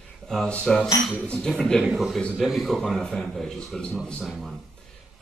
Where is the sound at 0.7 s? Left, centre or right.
Centre.